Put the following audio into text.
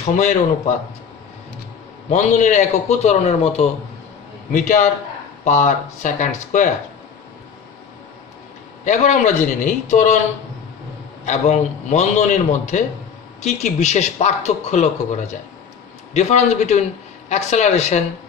সময়ের অনুপাত। মন্দনের এককও ত্বরণের মতো metre per second square. এবার আমরা জেনে নেই ত্বরণ এবং মন্দনের মধ্যে কি কি বিশেষ পার্থক্য লক্ষ্য করা যায়। Difference between acceleration.